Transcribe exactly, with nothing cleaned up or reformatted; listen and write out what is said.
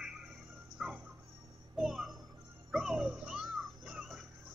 Two, one, go!